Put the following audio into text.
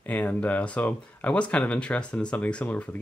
And so I was kind of interested in something similar for the